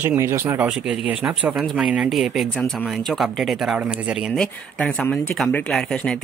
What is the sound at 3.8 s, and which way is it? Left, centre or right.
Speech, centre.